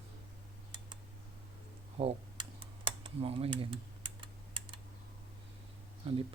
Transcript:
6 มองไม่เห็น อันนี้